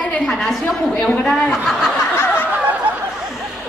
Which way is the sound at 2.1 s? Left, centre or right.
Left.